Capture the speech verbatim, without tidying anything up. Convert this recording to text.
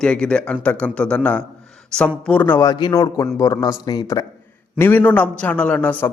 ರೀತಿಯಾಗಿದೆ ಅಂತಕ್ಕಂಥದ್ದನ್ನು ಸಂಪೂರ್ಣವಾಗಿ ನೋಡ್ಕೊಂಡು ಬರೋಣ ಸ್ನೇಹಿತರೆ. ನೀವಿನ್ನೂ ನಮ್ಮ ಚಾನಲನ್ನು ಸಬ್.